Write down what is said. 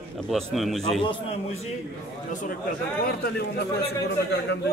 Областной музей. Областной музей на 45-м квартале, он находится, города Караганды.